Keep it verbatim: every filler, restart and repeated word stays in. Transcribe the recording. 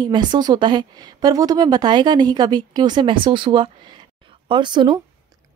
महसूस होता है, पर वो तुम्हें बताएगा नहीं कभी कि उसे महसूस हुआ। और सुनो।